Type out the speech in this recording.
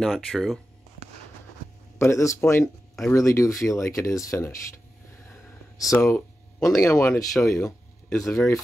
Not true. But at this point, I really do feel like it is finished. So one thing I wanted to show you is the very